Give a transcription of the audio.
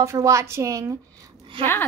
For watching. Yeah.